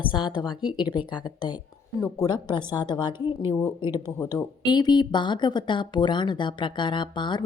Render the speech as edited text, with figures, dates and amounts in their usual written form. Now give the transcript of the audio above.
ಪ್ರಸಾದವಾಗಿ ಇಡಬೇಕಾಗತ್ತೆ. ಕೂಡ ಪ್ರಸಾದವಾಗಿ ನೀವು ಇಡಬಹುದು. ದೇವಿ ಭಾಗವತ ಪುರಾಣದ ಪ್ರಕಾರ.